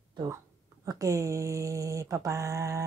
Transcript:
Tuh. Oke, bye-bye.